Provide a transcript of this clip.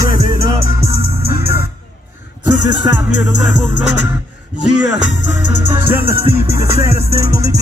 Rev it up. Took this time here to level up. Yeah. Jealousy be the saddest thing. Only.